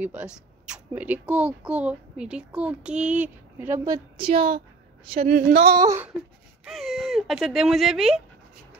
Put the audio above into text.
बस मेरी कोको, मेरी कोकी, मेरा बच्चा शन्नो। अच्छा दे मुझे भी।